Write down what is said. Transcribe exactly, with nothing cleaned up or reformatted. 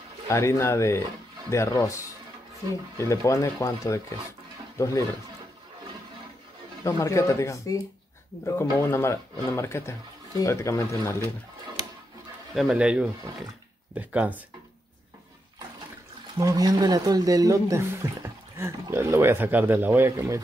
Harina de, de arroz. Sí. ¿Y le pone cuánto de queso? Dos libras. Dos marquetas, digamos. Sí. Dos. Es como una, mar, una marqueta. Sí. Prácticamente una libra. Ya me le ayudo porque descanse. Moviendo el atol de elote. Yo lo voy a sacar de la olla que muy